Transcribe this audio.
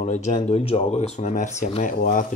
Leggendo il gioco, che sono emersi a me o a altri.